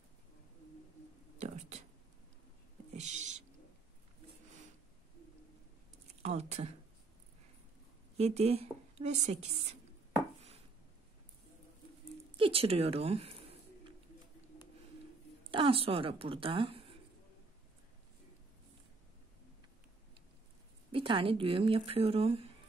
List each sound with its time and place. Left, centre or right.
2.9 s owl: right
6.2 s speech: right
8.2 s a woman's voice: right
12.4 s speech: right
15.4 s speech: right
20.9 s a woman's voice: right